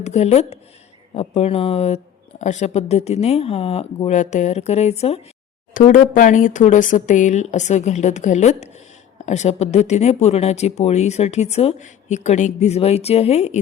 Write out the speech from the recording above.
घालत आपण अशा पद्धतीने हा गोळा तयार करायचा. थोडं पाणी, थोडंसं तेल असं घालत घालत अशा पद्धतीने पुरणाची पोळीसाठीचं ही कणिक भिजवायची आहे.